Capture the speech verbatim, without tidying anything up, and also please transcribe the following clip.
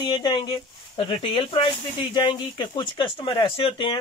दिए जाएंगे, retail price भी दी जाएंगी कि कुछ कस्टमर ऐसे होते हैं।